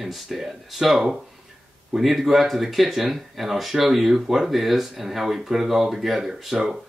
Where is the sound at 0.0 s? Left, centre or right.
Centre.